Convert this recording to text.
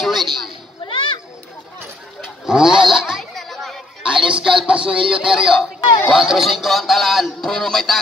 Ready. Wala. Alis Galpaso Eleuterio. 4-5 ang talaan. Puro may.